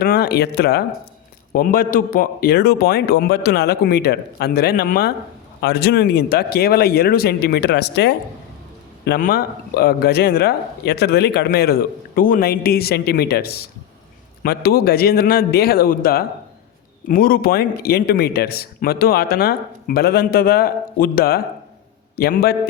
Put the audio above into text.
ಎತ್ತರ 2.94 ಮೀಟರ್. ಅಂದರೆ ನಮ್ಮ ಅರ್ಜುನನಿಗಿಂತ ಕೇವಲ 2 ಸೆಂಟಿಮೀಟರ್ ಅಷ್ಟೇ ನಮ್ಮ ಗಜೇಂದ್ರ ಎತ್ತರದಲ್ಲಿ ಕಡಿಮೆ ಇರೋದು, 290 ಸೆಂಟಿಮೀಟರ್ಸ್. ಮತ್ತು ಗಜೇಂದ್ರನ ದೇಹದ ಉದ್ದ 3.8 ಮೀಟರ್ಸ್ ಮತ್ತು ಆತನ ಬಲದಂತದ ಉದ್ದ 80.